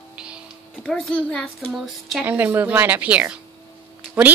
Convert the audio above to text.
The person who has the most checkers. I'm going to move mine up here. What do